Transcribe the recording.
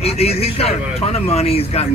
He's got a ton of money. He's got.